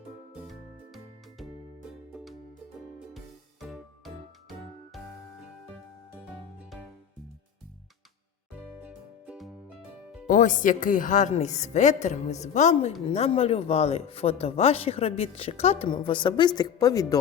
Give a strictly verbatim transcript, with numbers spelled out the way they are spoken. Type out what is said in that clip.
Ось який гарний светр ми з вами намалювали. Фото ваших робіт чекатиму в особистих повідомленнях.